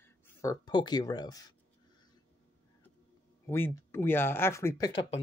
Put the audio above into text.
for PokeRev. We actually picked up a